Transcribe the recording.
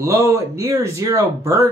Low near zero burn